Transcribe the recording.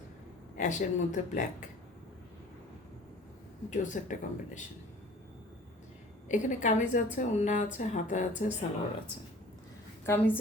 অ্যাশের মধ্যে ব্ল্যাক, জোস একটা কম্বিনেশন। এখানে কামিজ আছে, ওড়না আছে, হাতা আছে, সালোয়ার আছে। কামিজ।